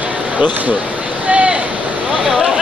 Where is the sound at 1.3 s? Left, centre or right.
Right.